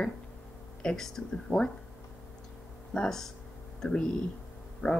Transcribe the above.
X to the fourth plus 3 rho.